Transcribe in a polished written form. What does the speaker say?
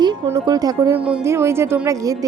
অনুকূল ঠাকুরের মন্দির, ওই যে তোমরা গেট।